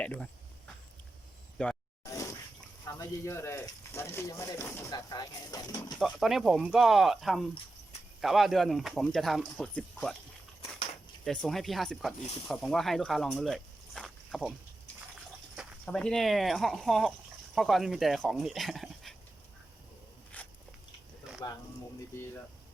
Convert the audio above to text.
ะดูกัน ทำให้เยอะๆเลย ตอนนี้พี่ยังไม่ได้โอกาสขายไงเนี่ย ตอนนี้ผมก็ทำกะว่าเดือนหนึ่งผมจะทำ60ขวด แต่ส่งให้พี่50ขวดอีก10ขวดผมก็ให้ลูกค้าลองเรื่อยๆครับผมทำไมที่นี่ห้องคอนมีแต่ของพี่ ต้องวางมุมดีๆแล้ว